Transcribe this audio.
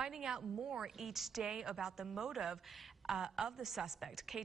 Finding out more each day about the motive of the suspect.